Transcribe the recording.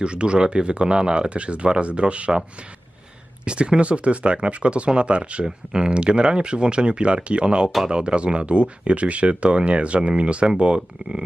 Już dużo lepiej wykonana, ale też jest dwa razy droższa. I z tych minusów to jest tak, na przykład osłona tarczy. Generalnie przy włączeniu pilarki ona opada od razu na dół i oczywiście to nie jest żadnym minusem, bo